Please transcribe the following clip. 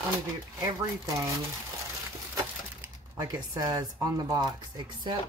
I'm going to do everything like it says on the box, except